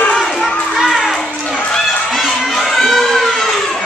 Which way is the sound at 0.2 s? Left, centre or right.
Centre.